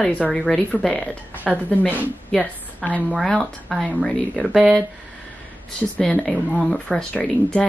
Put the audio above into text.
Everybody's already ready for bed, other than me. Yes, I'm wore out. I am ready to go to bed. It's just been a long, frustrating day.